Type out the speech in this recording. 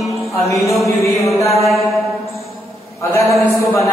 Amino purine होता है। अगर हम इसको बना